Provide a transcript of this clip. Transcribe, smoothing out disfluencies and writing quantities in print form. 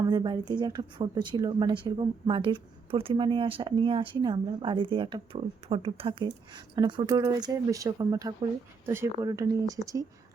আমাদের বাড়িতে যে একটা ফটো ছিল, মানে সেরকম মাটির প্রতিমা নিয়ে আসি না আমরা, বাড়িতে একটা ফটো থাকে, মানে ফটো রয়েছে বিশ্বকর্মা ঠাকুরের, তো সেই ফটোটা নিয়ে এসেছি।